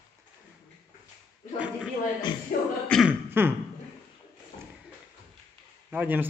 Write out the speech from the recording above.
Дебила это сила. Давай.